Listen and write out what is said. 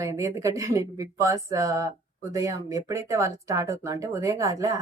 అయింది. ఎందుకంటే నేను బిగ్ బాస్ ఉదయం ఎప్పుడైతే వాళ్ళు స్టార్ట్ అవుతుందో, అంటే ఉదయం కాదులే.